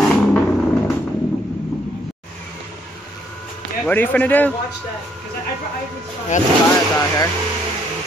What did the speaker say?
What are you finna do? Watch that, 'cause I got some cars out here.